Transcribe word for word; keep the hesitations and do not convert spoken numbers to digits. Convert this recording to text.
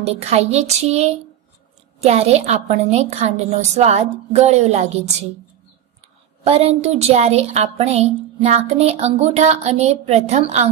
ખાઈએ છીએ ત્યારે આપણને ખાંડનો સ્વાદ ગળ્યો લાગે છે, પરંતુ જ્યારે આપણે નાકને અંગૂઠા અને પ્રથમ.